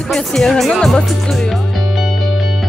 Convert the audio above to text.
Siyahının da basık duruyor.